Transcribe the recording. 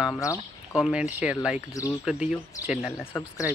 Ram Ram. Comment, share, like जरूर कर दियो, चैनल ने सब्सक्राइब।